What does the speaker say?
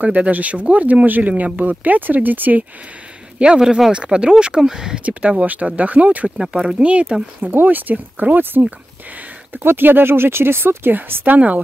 Когда даже еще в городе мы жили, у меня было 5 детей. Я вырывалась к подружкам, типа того, что отдохнуть хоть на пару дней, там, в гости, к родственникам. Так вот, я даже уже через сутки стонала.